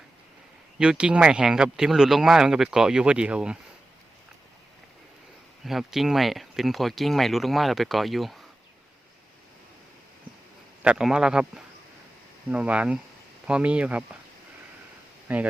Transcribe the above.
อยู่กิ่งไม้แห้งครับที่มันหลุดลงมามันก็ไปเกาะอยู่พอดีครับผม นะครับกิ่งไม้เป็นพอกิ่งไม้หลุดลงมาแล้วไปเกาะอยู่ ตัดออกมาแล้วครับ น้ำหวานพอมีอยู่ครับ นี่ก็